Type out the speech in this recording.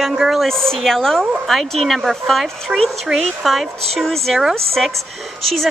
Young girl is Cielo, ID number 5335206. She's a